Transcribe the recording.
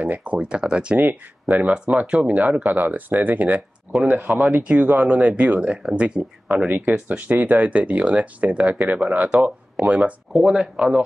ね、こういった形になります。まあ、興味のある方はですね、ぜひね、このね、浜離宮側のね、ビューをね、ぜひ、リクエストしていただいて、利用ね、していただければなと思います。ここね、